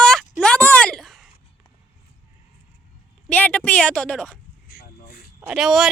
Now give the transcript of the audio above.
નો બોલ. બે ટપી હતો દડો. અરે.